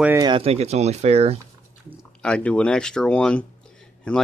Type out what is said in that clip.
I think it's only fair I do an extra one. And like